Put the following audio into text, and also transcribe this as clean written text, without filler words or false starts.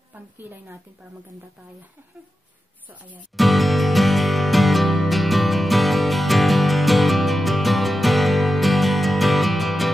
Pangkilay natin para maganda tayo. So, ayan.